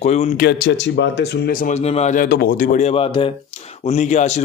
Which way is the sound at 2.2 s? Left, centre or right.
Left.